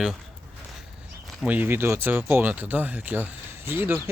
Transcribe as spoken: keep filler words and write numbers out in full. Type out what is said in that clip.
Мої відео це ви помните, да? Як я їду.